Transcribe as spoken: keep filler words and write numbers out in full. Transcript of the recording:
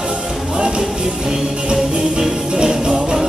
Hadi birlik elimizde.